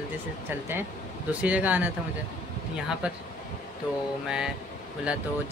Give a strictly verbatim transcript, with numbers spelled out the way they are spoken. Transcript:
जल्दी से चलते हैं, दूसरी जगह आना था मुझे तो यहाँ पर, तो मैं बोला तो।